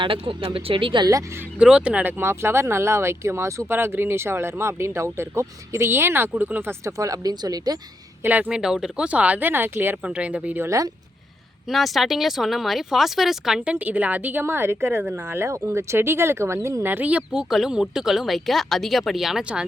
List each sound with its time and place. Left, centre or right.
1.0 s speech: right
1.5 s speech: centre
2.1 s speech: right
6.8 s speech: right
8.2 s speech: right
8.4 s speech: centre
9.0 s speech: centre
10.0 s speech: centre
10.6 s speech: right
11.7 s speech: centre
13.7 s speech: right
17.1 s speech: centre
17.5 s speech: centre